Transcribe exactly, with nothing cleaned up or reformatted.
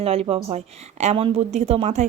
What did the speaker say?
Lollipop হয়। এমন বুদ্ধি তো মাথায়।